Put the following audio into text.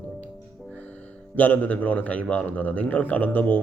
ഞാനത് നിങ്ങളോട് കൈമാറുന്നത്, നിങ്ങൾ കടന്നു.